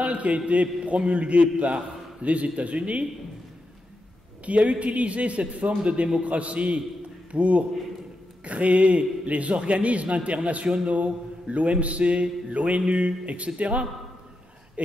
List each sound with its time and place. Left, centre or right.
0.0 s a sound: right
0.5 s a man's voice: right
4.5 s a man's voice: right
10.9 s mantra: right
11.5 s a man's voice: right